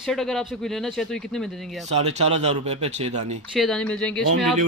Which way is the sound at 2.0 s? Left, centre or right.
Centre.